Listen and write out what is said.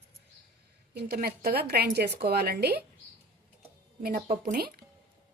ఇంత మెత్తగా గ్రైండ్ చేసుకోవాలండి మినప్పప్పుని.